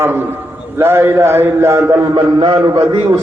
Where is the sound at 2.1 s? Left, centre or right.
Right.